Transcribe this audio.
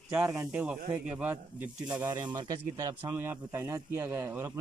4 घंटे वक्फे के बाद ड्यूटी लगा रहे हैं। मरकज़ की तरफ से हमें यहाँ पे तैनात किया गया है और अपने।